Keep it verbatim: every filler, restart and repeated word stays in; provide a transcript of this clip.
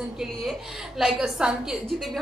के लिए, लाइक सन के जितने भी।